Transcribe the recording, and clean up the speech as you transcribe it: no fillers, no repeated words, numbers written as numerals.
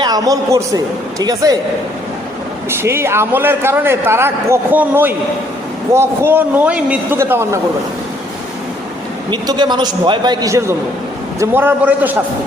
আমল করছে, ঠিক আছে, সেই আমলের কারণে তারা কখনোই কখনোই মৃত্যুকে তামান্না করবে না। মৃত্যুকে মানুষ ভয় পায় কিসের জন্য? যে মরার পরেই তো শাস্তি।